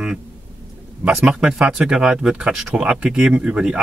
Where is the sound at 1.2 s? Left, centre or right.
Centre.